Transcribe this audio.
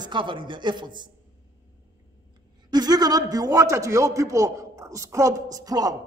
Covering their efforts. If you cannot be water to help people crop sprout.